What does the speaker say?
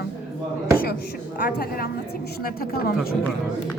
Şu arterleri anlatayım. Şunları takalım ama çünkü.